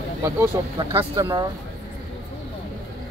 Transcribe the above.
But also the customer.